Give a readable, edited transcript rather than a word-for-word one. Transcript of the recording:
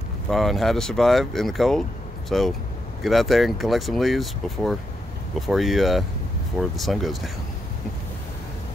on how to survive in the cold. So get out there and collect some leaves before the sun goes down.